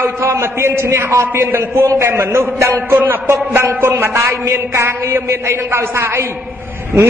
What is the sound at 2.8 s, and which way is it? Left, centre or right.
Speech, right.